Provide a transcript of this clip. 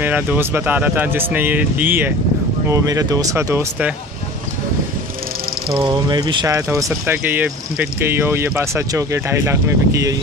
मेरा दोस्त बता रहा था जिसने ये ली है वो मेरे दोस्त का दोस्त है, तो मैं भी शायद हो सकता है कि ये बिक गई हो, ये बात सच हो कि 2.5 लाख में बिकी है।